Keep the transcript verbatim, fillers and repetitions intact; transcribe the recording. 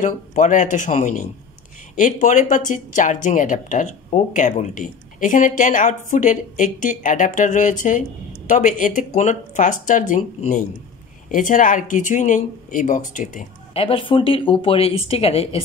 পড়ার এত সময় নেই। এরপরে পাচ্ছি চার্জিং অ্যাডাপ্টার ও কেবলটি। এখানে টেন আউটপুটের একটি অ্যাডাপ্টার রয়েছে, তবে এতে কোনো ফাস্ট চার্জিং নেই। এছাড়া আর কিছুই নেই এই বক্সটিতে। এবার ফোনটির উপরে স্টিকারে।